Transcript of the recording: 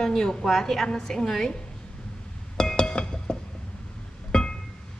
Cho nhiều quá thì ăn nó sẽ ngấy.